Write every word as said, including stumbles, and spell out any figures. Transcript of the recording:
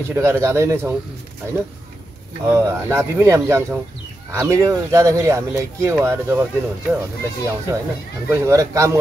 ढोकाएर जाँदै नै छौँ होइन, नापी पनि हामी जान्छौँ। हामीले जाँदाखेरि हामीलाई के उहाँहरूले जवाब दिनुहुन्छ, हजुरलाई के आउँछ होइन, हामी कोही गएर काम।